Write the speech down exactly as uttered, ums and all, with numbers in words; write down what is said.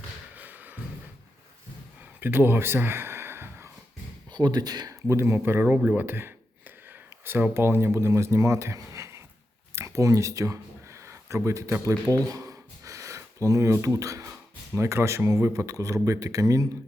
Підлога вся ходить, будемо перероблювати. Все опалення будемо знімати, повністю робити теплий пол. Планую тут в найкращому випадку зробити камін.